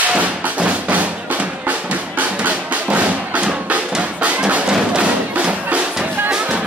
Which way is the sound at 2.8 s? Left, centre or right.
Right.